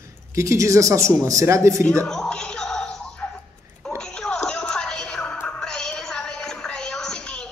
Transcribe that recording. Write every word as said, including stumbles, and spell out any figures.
O que que diz essa súmula? Será definida... O que que eu, o que que eu, eu falei para eles, para eu o seguinte.